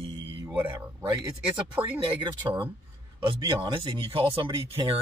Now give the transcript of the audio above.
Whatever, right? It's a pretty negative term, let's be honest. And you call somebody Karen.